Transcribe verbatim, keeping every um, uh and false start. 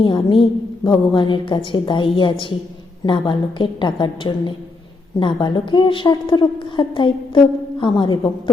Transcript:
আমি ভগবানের কাছে দায়ী আছি নাবালকের টাকার জন্যে। নাবালকের স্বার্থ রক্ষার দায়িত্ব আমার এবং।